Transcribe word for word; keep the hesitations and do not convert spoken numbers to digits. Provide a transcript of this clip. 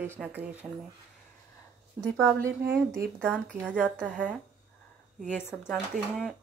Krishna creation में। दीपावली में दीपदान किया जाता है, ये सब जानते हैं।